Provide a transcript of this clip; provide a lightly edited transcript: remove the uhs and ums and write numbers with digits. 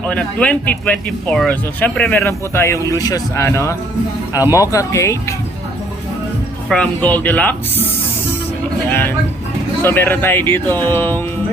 Taon na 2024. So, syempre meron po tayong Lucius mocha cake from Goldilocks. Ayan. So, meron tayo ditong